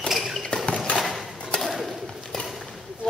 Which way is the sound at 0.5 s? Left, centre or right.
Left.